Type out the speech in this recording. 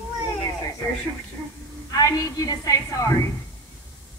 I need you to say sorry.